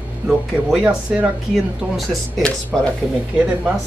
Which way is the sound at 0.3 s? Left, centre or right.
Centre.